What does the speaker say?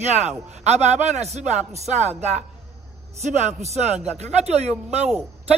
Awo abo abaana si bakusaaga, si bakusaaga. Kakati oyo Mao.